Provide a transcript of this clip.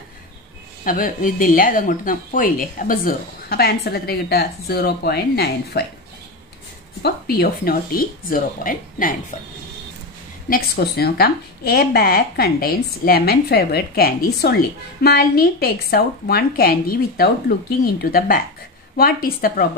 അപ്പോൾ ഇതില്ല, അതങ്ങോട്ട് പോയില്ലേ, അപ്പോൾ 0. അപ്പോൾ ആൻസർ എത്ര കിട്ടുക? 0.95. അപ്പോൾ P of not E 0.95. Next question നോക്കാം. A bag contains lemon flavoured candies only. Malini takes out one candy without looking into the bag. What is the